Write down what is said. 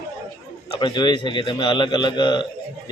આપણે જોઈએ છે કે તમે અલગ અલગ.